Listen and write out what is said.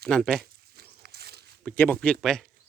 นั่นไป ไปเก็บบักพริกไป